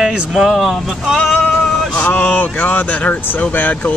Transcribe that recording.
Mom. Oh, oh God, that hurts so bad, Cole.